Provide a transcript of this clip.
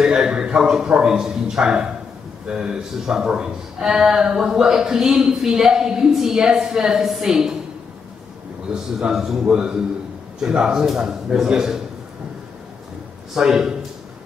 Agriculture province in China, the Sichuan province. وهو إقليم فلاحي بامتياز في الصين. 我说四川是中国的是最大的农业省。所以。